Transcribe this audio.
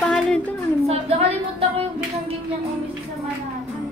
Pangalan ito? Nakalimutan ko yung binanggit niyang umisi sa Manalo.